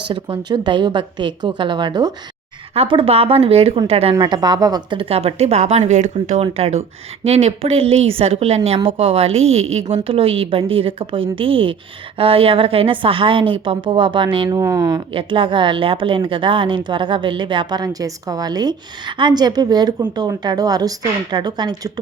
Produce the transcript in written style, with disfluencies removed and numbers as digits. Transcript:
కొంచెం దైవభక్తి ఎక్కువ కలవాడు. అప్పుడు బాబాను వేడుకుంటాడనమాట. బాబా భక్తుడు కాబట్టి బాబాను వేడుకుంటూ ఉంటాడు. నేను ఎప్పుడు వెళ్ళి ఈ సరుకులన్నీ అమ్ముకోవాలి, ఈ గొంతులో ఈ బండి ఇరుక్కపోయింది, ఎవరికైనా సహాయానికి పంపు బాబా, నేను ఎట్లాగా లేపలేను కదా, నేను త్వరగా వెళ్ళి వ్యాపారం చేసుకోవాలి అని చెప్పి వేడుకుంటూ ఉంటాడు, అరుస్తూ ఉంటాడు. కానీ చుట్టూ.